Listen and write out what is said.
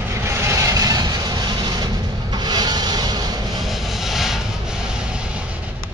(no speech)